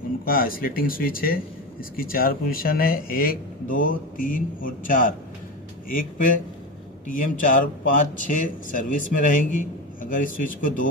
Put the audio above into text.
उनका isolating switch है। इसकी चार पोजीशन है, 1, 2, 3 और 4। एक पे TM 4, 5, 6 service में रहेंगी। अगर इस स्विच को 2